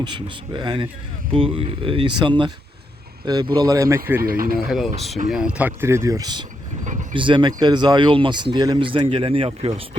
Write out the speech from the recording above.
Musunuz? Yani bu insanlar buralara emek veriyor yine, helal olsun. Yani takdir ediyoruz. Biz de emekleri zayi olmasın diye elimizden geleni yapıyoruz.